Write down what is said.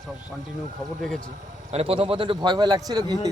সব কন্টিনিউ খবর রেখেছি। মানে প্রথম প্রথম একটু ভয় ভয় লাগছিল কি?